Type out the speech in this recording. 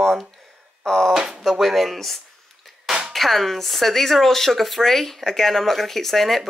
One of the women's cans. So these are all sugar-free. Again, I'm not going to keep saying it,